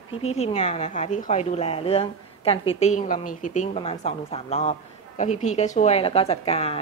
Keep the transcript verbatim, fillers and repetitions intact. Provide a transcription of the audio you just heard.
พี่ๆทีมงานนะคะที่คอยดูแลเรื่องการ fitting เรามี fitting ประมาณ สองถึงสาม รอบ ก็พี่ๆก็ช่วยแล้วก็จัดการ